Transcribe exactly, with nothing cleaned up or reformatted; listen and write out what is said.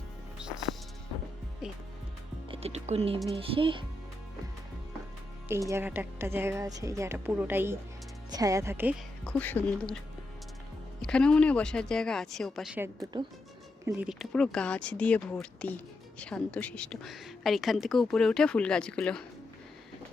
এতটুকু নেমে এসে এই জায়গাটা একটা জায়গা আছে, এই জায়গাটা পুরোটাই ছায়া থাকে, খুব সুন্দর। এখানেও মনে হয় বসার জায়গা আছে ওপাশে এক দুটো, কিন্তু এদিকটা পুরো গাছ দিয়ে ভর্তি, শান্তশিষ্ট। আর এখান থেকে উপরে উঠে ফুল গাছগুলো।